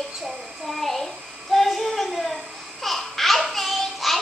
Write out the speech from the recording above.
Hey, I think.